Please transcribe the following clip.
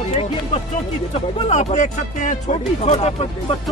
देखिए बच्चों की चप्पल आप देख सकते हैं, छोटी छोटे बच्चों।